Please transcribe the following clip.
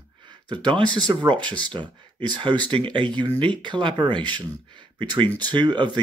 The Diocese of Rochester is hosting a unique collaboration between two of the